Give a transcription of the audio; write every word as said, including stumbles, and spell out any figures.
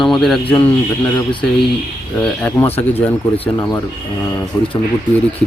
আমাদের একজন ভেটেনারি অফিসে এই আহ, এক মাস আগে জয়েন করেছেন আমার আহ, হরিশ্চন্দ্রপুর টিএরি।